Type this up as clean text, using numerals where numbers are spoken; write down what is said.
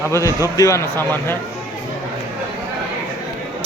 આ બધું ધૂપ દીવાનો સામાન છે.